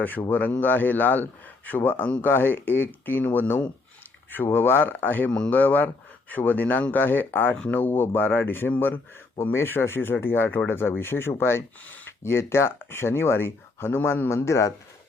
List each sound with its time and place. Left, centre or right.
0.0 s a man's voice: left
14.3 s a man's voice: left